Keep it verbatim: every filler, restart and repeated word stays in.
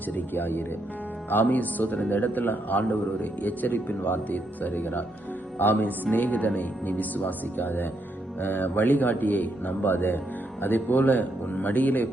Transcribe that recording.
எச்சரிக்கையாயிரு. ஆமீன், ஸ்தோத்திரம். இந்த இடத்துல ஆண்டவர் ஒரு எச்சரிப்பின் வார்த்தையை தருகிறார். ஆமீன். சிநேகிதனை நீ விசுவாசிக்காத, அஹ், வழிகாட்டியை நம்பாத, அதே போல உன் மடியிலே.